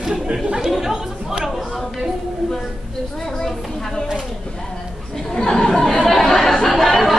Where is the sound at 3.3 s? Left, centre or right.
Centre.